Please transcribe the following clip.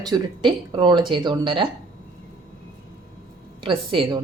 ചുരുട്ടി role ചെയ്തുകൊണ്ടുവരാം. Press ചെയ്തുകൊണ്ട്.